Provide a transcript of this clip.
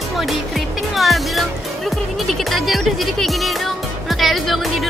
Mau dikeriting malah bilang, lu keritingnya dikit aja udah jadi kayak gini dong. Udah kayak habis bangun tidur.